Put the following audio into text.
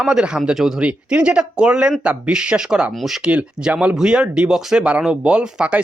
আমাদের হামজা চৌধুরী। তিনি যেটা করলেন তা বিশ্বাস করা মুশকিল। জামাল ভুঁইয়ার ডি বক্সে বাড়ানো বল ফাঁকা।